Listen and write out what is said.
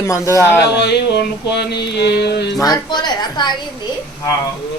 మందు కావాలి. పోయి వండుకొని. సరిపోలేదా తాగింది? ఆ.